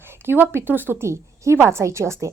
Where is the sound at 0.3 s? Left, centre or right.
Right.